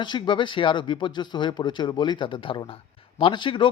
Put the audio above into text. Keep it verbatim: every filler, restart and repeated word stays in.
মানসিকভাবে সে আরও বিপর্যস্ত হয়ে পড়েছিল বলেই তাদের ধারণা। মানসিক রোগ।